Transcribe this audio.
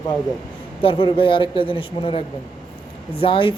পাওয়া যায়। তারপরে ভাই আরেকটা জিনিস মনে রাখবেন, যাই।